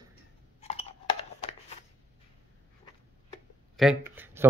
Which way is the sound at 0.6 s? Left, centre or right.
Centre.